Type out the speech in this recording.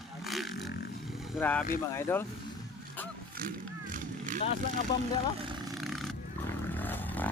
Grabe mga idol. Taas lang abam dia ba?